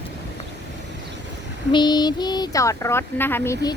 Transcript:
มีที่จอดรถนะคะ มีที่